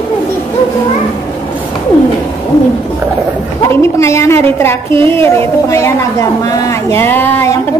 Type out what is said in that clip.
Hari ini pengayaan hari terakhir, yaitu pengayaan agama. Ya, yang